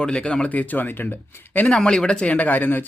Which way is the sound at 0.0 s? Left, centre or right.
Centre.